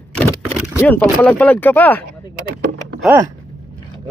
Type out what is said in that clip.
Yun, pangpalag-palag ka pa. Matik, matik. Ha?